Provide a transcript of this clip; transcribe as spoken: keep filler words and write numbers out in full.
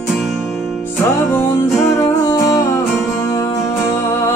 শ্রাবণ ধারা।